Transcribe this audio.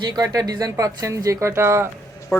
যে কয়টা ডিজাইন পাচ্ছেন, যে কয়টা।